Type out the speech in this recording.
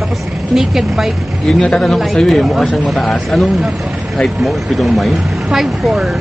Tapos naked bike. Yun nga tatanong ko sa'yo eh, mukha siyang mataas. Anong height mo, if you don't mind? 5'4".